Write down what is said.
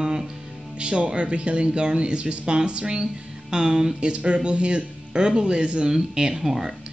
Shaw Herbal Healing Garden is sponsoring. It's herbalism at heart.